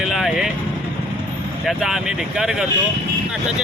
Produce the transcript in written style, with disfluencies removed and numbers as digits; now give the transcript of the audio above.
आहे, त्याचा आम्ही धिक्कार करतो.